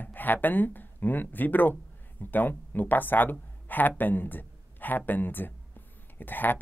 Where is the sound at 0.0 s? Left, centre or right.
Left.